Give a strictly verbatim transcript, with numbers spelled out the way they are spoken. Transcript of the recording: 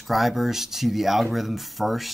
Subscribers to the algorithm first.